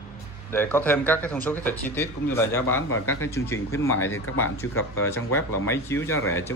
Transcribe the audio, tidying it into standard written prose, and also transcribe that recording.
Để có thêm các cái thông số kỹ thuật chi tiết cũng như là giá bán và các cái chương trình khuyến mại thì các bạn truy cập trang web là máy chiếu giá rẻ.